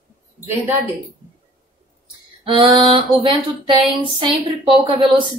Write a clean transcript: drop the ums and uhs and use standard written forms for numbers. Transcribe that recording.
Verdadeiro. O vento tem sempre pouca velocidade.